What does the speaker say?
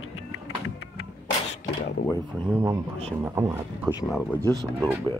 Just get out of the way for him. I'm gonna push him out. I'm gonna have to push him out of the way just a little bit.